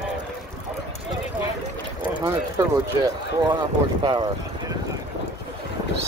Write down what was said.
400 turbojet, 400 horsepower.